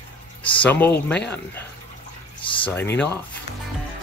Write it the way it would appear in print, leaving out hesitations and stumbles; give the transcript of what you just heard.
Some old man, signing off.